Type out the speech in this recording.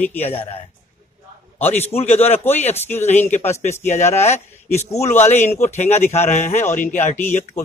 किया जा रहा है और स्कूल के द्वारा कोई एक्सक्यूज नहीं इनके पास पेश किया जा रहा है। स्कूल वाले इनको ठेंगा दिखा रहे हैं और इनके आरटीई एक्ट को।